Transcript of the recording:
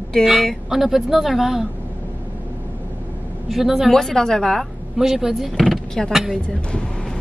De. On n'a pas dit dans un verre. Je veux dans un verre. Moi, c'est dans un verre. Moi, j'ai pas dit. Ok, attends, je vais dire.